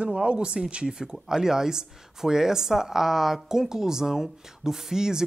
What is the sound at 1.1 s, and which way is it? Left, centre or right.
Speech, centre.